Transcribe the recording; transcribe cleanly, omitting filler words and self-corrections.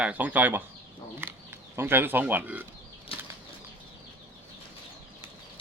สองจอยบ่ สอง สองจอยหรือสองหวัน